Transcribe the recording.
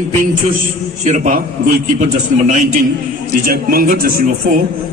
Pinchu Sherpa, goalkeeper, jersey number 19, Rijak Mangar, jersey number 4.